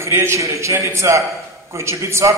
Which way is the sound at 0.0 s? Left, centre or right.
Right.